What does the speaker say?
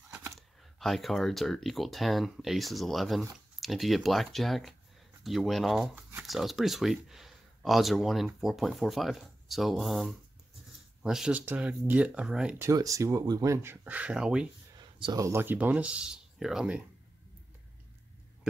High cards are equal 10, ace is 11. If you get blackjack, you win all. So it's pretty sweet. Odds are 1 in 4.45. So let's just get right to it, see what we win, shall we? So lucky bonus. Here, let me.